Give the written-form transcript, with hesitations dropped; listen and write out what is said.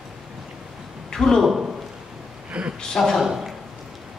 ठुलो सफल।